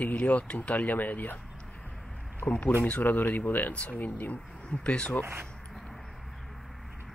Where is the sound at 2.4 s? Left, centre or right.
Left.